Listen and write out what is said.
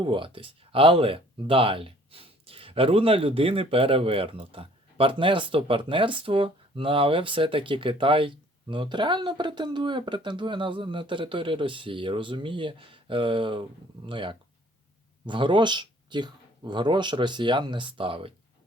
Але далі. Руна людини перевернута. Партнерство, партнерство, ну, але все-таки Китай, ну, от реально претендує на територію Росії. Розуміє, ну як, в грош росіян не ставить.